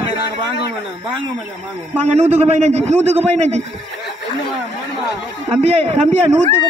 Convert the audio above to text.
வாங்க 100க்கு 15, 100க்கு 15. தம்பியா தம்பியா 100க்கு.